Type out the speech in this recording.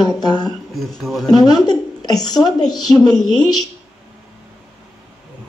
Bata. And I saw the humiliation.